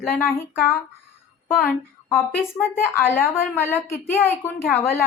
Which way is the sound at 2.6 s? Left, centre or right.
Centre.